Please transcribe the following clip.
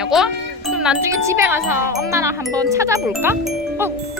그럼 나중에 집에 가서 엄마랑 한번 찾아볼까? 어.